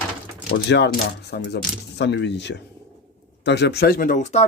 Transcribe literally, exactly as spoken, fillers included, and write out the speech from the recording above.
Od ziarna, sami, sami widzicie. Także przejdźmy do ustawień.